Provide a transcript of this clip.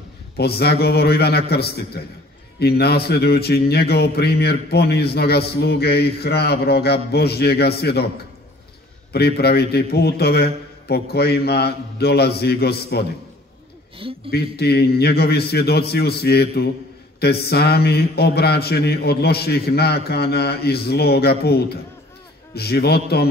Po zagovoru Ivana Krstitelja i nasljedujući njegov primjer poniznoga sluge i hrabroga Božjega svjedoka, pripraviti putove po kojima dolazi Gospodin. Biti njegovi svjedoci u svijetu, te sami obraćeni od loših nakana i zloga puta, životom.